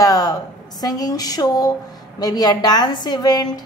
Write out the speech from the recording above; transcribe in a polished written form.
A singing show, maybe a dance event.